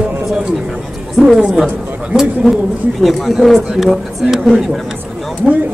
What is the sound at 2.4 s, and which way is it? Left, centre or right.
Speech, centre.